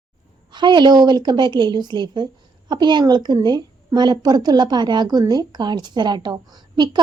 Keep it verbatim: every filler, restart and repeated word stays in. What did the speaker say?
Hi, hello, welcome back Lailu's Life. അപ്പോൾ ഞങ്ങൾക്കിന്ന് മലപ്പുറത്തുള്ള പരാഗൊന്ന് കാണിച്ചു തരാം കേട്ടോ. മിക്ക.